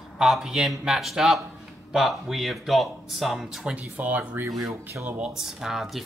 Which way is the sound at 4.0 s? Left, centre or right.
Right.